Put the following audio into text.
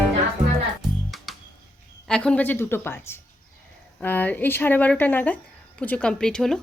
এখন বাজে 2:05, আর এই 12:30 নাগাদ পুজো কমপ্লিট হলো।